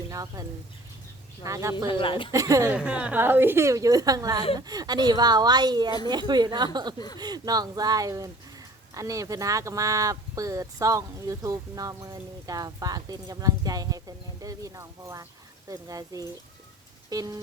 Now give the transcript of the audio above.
เนาะเพิ่น หากะเปิด ว่าวีอยู่ทางหลัง อันนี้ว่าไว้อันนี้พี่น้อง น้องชายเพิ่น อันนี้เพิ่นหาก็มาเปิดช่อง YouTube เนาะมื้อนี้ก็ฝากเป็นกำลังใจให้เพิ่นแหน่เด้อพี่น้องเพราะว่าเพิ่นก็สิ เป็น